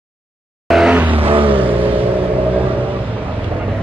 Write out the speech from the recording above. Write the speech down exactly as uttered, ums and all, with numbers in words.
(no speech)